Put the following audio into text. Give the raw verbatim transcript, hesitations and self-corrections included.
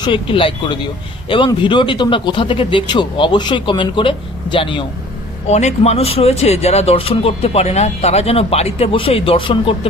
একটি লাইক করে দিও এবং ভিডিওটি তোমরা কোথা থেকে দেখছো অবশ্যই কমেন্ট করে জানিও। অনেক মানুষ রয়েছে যারা দর্শন করতে পারে না, তারা যেন বাড়িতে বসেই দর্শন করতে।